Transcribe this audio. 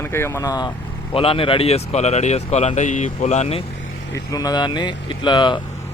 కనుక ఇక మన పొలాన్ని రెడీ చేసుకోవాలి. రెడీ చేసుకోవాలంటే ఈ పొలాన్ని ఇట్లున్నదాన్ని ఇట్లా.